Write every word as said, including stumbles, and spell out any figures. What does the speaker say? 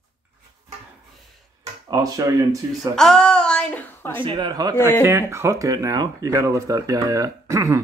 I'll show you in two seconds. Oh, I know. I know. You see that hook? I Yeah, yeah, can't hook it now. You gotta lift that. Yeah, yeah.